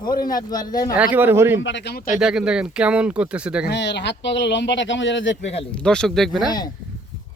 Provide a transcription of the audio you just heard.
হরিণ একবার দেখ না, একেবারে হরিণ। লম্বাটা কেমন। এই দেখেন দেখেন কেমন করতেছে দেখেন। হ্যাঁ, এর হাত পা গুলো লম্বাটা কেমন যেটা দেখবে খালি। দর্শক দেখবে না। হ্যাঁ।